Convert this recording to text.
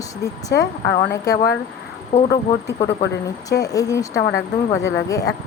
দিচ্ছে, আর অনেকে আবার কৌটো ভর্তি করে করে নিচ্ছে। এই জিনিসটা আমার একদমই বাজে লাগে। এক।